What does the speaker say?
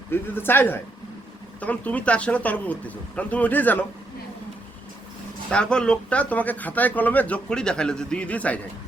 2 2 তো 4 হয়। তখন তুমি তার সঙ্গে তর্ক করতেছো, কারণ তুমি ওইটাই জানো। তারপর লোকটা তোমাকে খাতায় কলমে যোগ করেই দেখাইলো যে 2 2 4 হয়।